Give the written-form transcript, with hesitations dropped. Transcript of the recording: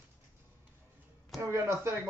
And we got an authentic